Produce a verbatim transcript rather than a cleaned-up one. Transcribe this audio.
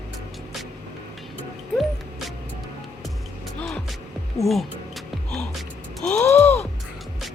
우와.